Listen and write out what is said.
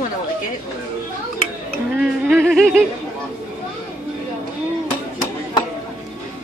Want to lick it?